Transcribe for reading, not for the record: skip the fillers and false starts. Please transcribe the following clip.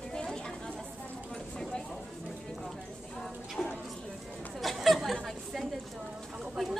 Fairly ang surprise. So, naka-extended to. Ang uban.